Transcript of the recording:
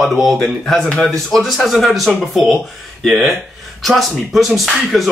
The world and hasn't heard this or just hasn't heard the song before, yeah, trust me, put some speakers.